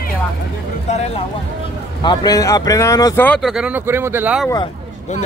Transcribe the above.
Disfrutar el agua. Aprendan a nosotros que no nos cubrimos del agua.